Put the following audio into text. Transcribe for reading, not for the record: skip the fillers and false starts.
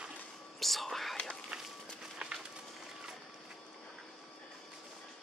សក់ហើយ។